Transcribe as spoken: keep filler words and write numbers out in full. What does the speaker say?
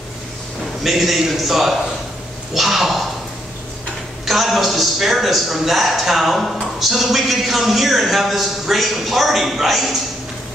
Maybe they even thought, wow, God must have spared us from that town so that we could come here and have this great party, right?